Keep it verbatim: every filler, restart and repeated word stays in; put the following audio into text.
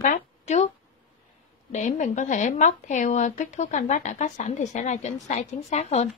Canvas trước để mình có thể móc theo kích thước canvas đã cắt sẵn thì sẽ ra chuẩn xác chính xác hơn.